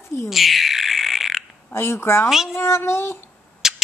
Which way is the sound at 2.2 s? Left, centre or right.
Centre.